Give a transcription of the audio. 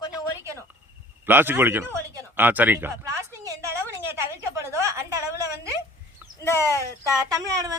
கொஞ்சம் ஒழிக்கணும். பிளாஸ்டிக் ஒழிக்கணும். ஒழிக்கணும். சரிக்கா. பிளாஸ்டிக் எந்த அளவு நீங்க தவிர்க்கப்படுதோ அந்த அளவுல வந்து இந்த தமிழ்நாடு.